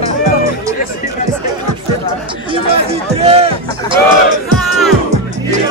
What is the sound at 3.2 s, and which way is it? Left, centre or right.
Music, centre.